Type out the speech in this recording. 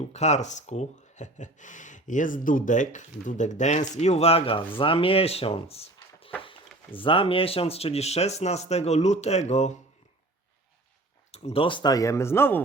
Piłkarsku jest Dudek, Dudek Dance i uwaga, za miesiąc, czyli 16 lutego dostajemy znowu.